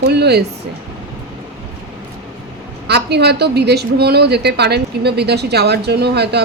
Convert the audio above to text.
সাফল্য এসছে। আপনি হয়তো বিদেশ ভ্রমণেও যেতে পারেন, কিংবা বিদেশে যাওয়ার জন্য হয়তো।